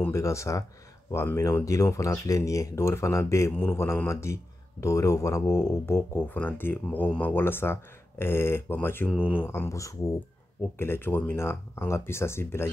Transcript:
Bɛ ka sara wa. Minɛnw dilenw fana filɛ nin ye. Dɔwɛrɛ fana bɛ yen minnu fana ma di, dɔwɛrɛw fana b'o bɔ k'o fana di mɔgɔw ma walasa banbaanci ninnu an bɛ se k'o kɛlɛ cogo min na an ka puissance bɛɛ.